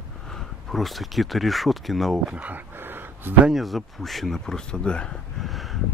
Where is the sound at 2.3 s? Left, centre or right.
Centre.